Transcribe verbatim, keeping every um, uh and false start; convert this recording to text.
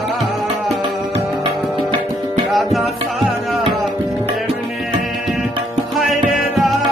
রাধা সারা কেমনে, হায়রে।